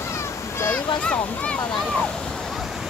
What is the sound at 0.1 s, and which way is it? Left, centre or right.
Splash, left.